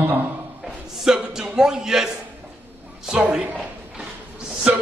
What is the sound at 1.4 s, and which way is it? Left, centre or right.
Speech, centre.